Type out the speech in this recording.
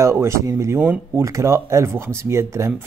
20 مليون والكرا 1500 درهم.